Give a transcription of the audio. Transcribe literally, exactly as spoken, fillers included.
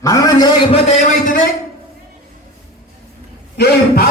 మననం చేయకపోతే ఏమైతుంది? ఏ?